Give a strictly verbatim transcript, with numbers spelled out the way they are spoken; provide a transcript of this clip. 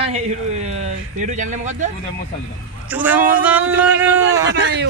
YouTube channel එක මොකද්ද? ඌ දැන් මොසල්ලි. තු දැන් මොසල්ලි.